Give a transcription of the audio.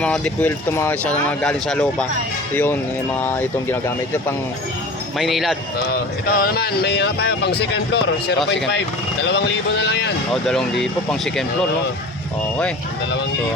Mga deep well ito mga sa mga galing sa lupa. Yun, yung mga itong ginagamit. Ito pang Maynilad. Ito naman, may ano tayo, pang second floor, 0.5. 2,000 na lang yan. Oh, 2,000 pang second floor, no? Okay. 2,000. So,